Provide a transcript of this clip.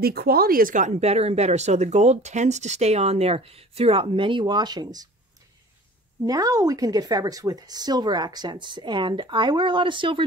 The quality has gotten better and better, so the gold tends to stay on there throughout many washings. Now we can get fabrics with silver accents, and I wear a lot of silver.